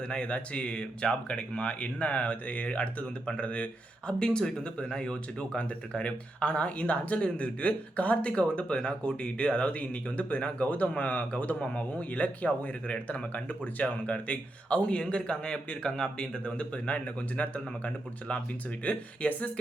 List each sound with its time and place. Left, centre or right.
0.1 s speech: left